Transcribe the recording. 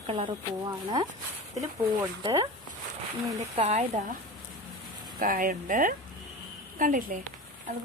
Colour പൂവാണ്. ഇതിൽ പൂവുണ്ട്. ഇനി ഇതിന്റെ കായുണ്ട്, കണ്ടില്ലേ? അത്.